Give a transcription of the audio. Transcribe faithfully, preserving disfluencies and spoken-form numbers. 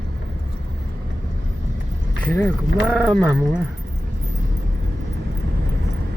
Thế là cũng mà mà mua.